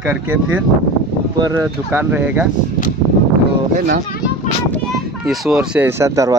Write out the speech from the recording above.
करके फिर ऊपर दुकान रहेगा तो है ना, इस ओर से ऐसा दरवाजा।